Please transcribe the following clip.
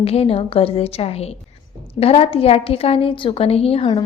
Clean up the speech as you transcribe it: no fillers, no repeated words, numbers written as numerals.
घेणं गरजेचे आहे. घरात या ठिकाणी चुकूनही.